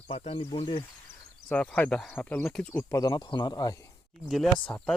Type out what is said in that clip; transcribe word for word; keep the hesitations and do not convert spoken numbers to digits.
पात्या आणि बोंडेचा फायदा आपल्याला नक्कीच उत्पादनात होणार आहे. गेल्या साठा.